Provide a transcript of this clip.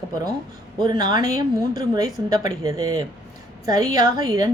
போகிறோம். ஒரு நாணயம் 3 முறை சுண்டப்படுகிறது. சரியாக 2.